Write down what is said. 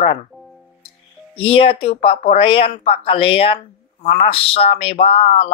Iatu pa'poraian pa'kalean manassa mebaa.